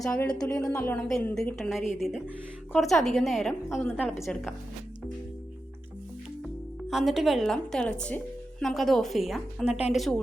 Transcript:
ആ വെളുത്തുള്ളി ഒന്ന് നല്ലോണം വെന്ത് കിട്ടുന്ന രീതിയിൽ കുറച്ചധികം നേരം അതൊന്ന് തിളപ്പിച്ചെടുക്കാം. എന്നിട്ട് വെള്ളം തിളച്ച് നമുക്കത് ഓഫ് ചെയ്യാം. എന്നിട്ട് അതിന്റെ ചൂട്.